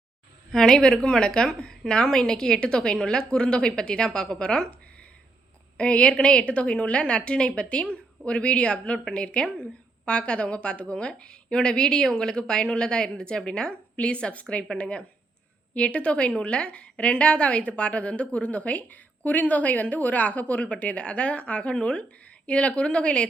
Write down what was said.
அனைவருக்கும் வணக்கம். நாம் இன்றைக்கி எட்டு தொகை நூலில் குறுந்தொகை பற்றி தான் பார்க்க போகிறோம். ஏற்கனவே எட்டு தொகை நூலில் நற்றிணை பற்றி ஒரு வீடியோ அப்லோட் பண்ணியிருக்கேன், பார்க்காதவங்க பார்த்துக்கோங்க. என்னோடய வீடியோ உங்களுக்கு பயனுள்ளதாக இருந்துச்சு அப்படின்னா ப்ளீஸ் சப்ஸ்கிரைப் பண்ணுங்கள். எட்டு தொகை நூலில் ரெண்டாவதாக வைத்து பாடுறது வந்து குறுந்தொகை. குறுந்தொகை வந்து ஒரு அகப்பொருள் பற்றியது, அதாவது அகநூல். இதில் குறுந்தொகையில்.